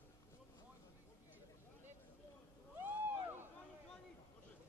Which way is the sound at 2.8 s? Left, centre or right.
Right.